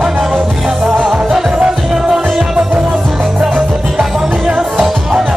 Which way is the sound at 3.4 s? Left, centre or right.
Centre.